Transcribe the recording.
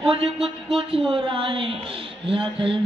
मुझे कुछ कुछ हो रहा है। या।